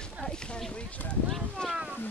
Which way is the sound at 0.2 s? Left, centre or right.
Left.